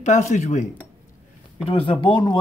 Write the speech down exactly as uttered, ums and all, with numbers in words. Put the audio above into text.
Passageway. It was the bone.